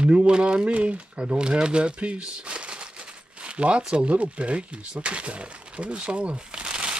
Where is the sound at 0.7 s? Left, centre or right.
Right.